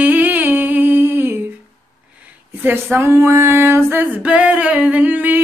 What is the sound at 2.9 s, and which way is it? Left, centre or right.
Female singing, right.